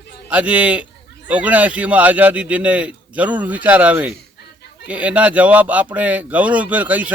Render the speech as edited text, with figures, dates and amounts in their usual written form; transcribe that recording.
આજે 79માં આઝાદી દિને જરૂર વિચાર આવે કે એના જવાબ આપણે ગૌરવભેર કહી.